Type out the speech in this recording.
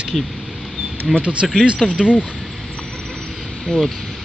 Мотоциклистов двух. Вот.